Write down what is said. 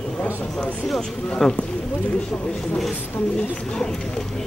Сережка.